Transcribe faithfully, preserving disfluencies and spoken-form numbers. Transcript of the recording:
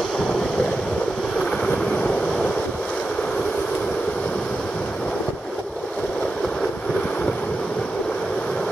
(no speech)